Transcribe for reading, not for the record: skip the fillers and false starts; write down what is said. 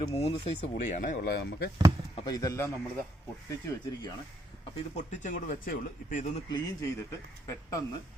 ഒരു 3 സൈസ് പുളിയാണ് ഉള്ളത് നമുക്ക്. അപ്പോൾ ഇതെല്ലാം നമ്മളിത് പൊട്ടിച്ച് വെച്ചിരിക്കുകയാണ്. അപ്പോൾ ഇത് പൊട്ടിച്ചങ്ങോട്ട് വെച്ചേ ഉള്ളൂ. ഇപ്പോൾ ഇതൊന്ന് ക്ലീൻ ചെയ്തിട്ട് പെട്ടെന്ന്.